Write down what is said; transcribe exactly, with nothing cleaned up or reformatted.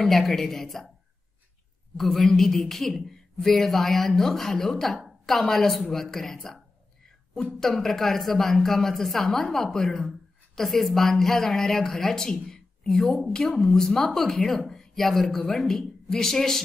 गवंड्याकडे द्यायचा. गवंडी देखील वेळ वाया न घालवता कामाला सुरुवात करायचा. उत्तम प्रकारचं बांधकामाचं सामान वापरणं तसेच बांधल्या जाणाऱ्या घराची योग्य मोजमाप घेणं यावर गवंडी विशेष.